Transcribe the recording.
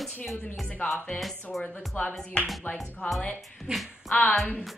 To the music office, or the club as you like to call it.